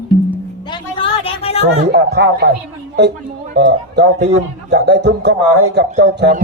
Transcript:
แดงไปรอแดงไปรอ ตรงนี้ออกข้างไปเอ้ย เจ้าฟิล์มจะได้ทุ่มเข้ามาให้กับเจ้าแชมป์